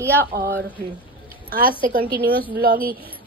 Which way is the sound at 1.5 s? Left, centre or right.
Right.